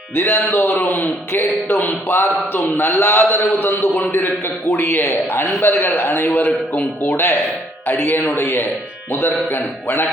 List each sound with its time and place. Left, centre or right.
0.2 s a man's voice: left
7.9 s a man's voice: left